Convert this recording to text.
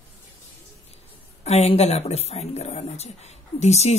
આ એંગલ આપણે ફાઇન્ડ કરવાનો છે. This is.